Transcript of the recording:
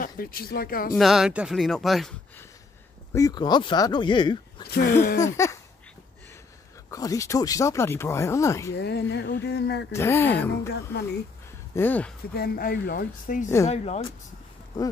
Bitches like us. No, definitely not, babe. Well, I'm fat, not you. God, these torches are bloody bright, aren't they? Yeah, and they're all the Americans Damn. All that money. Yeah. For them Olights. These are Olights.